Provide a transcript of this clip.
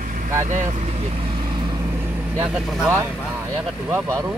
K-nya yang sedikit. Yang kedua, ya, nah, yang kedua baru.